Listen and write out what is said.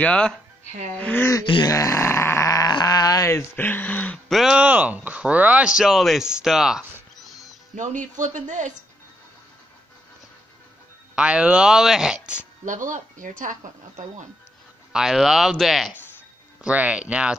Yeah? Hey. Yes! Boom! Crush all this stuff! No need flipping this. I love it! Level up. Your attack went up by 1. I love this. Great. Now.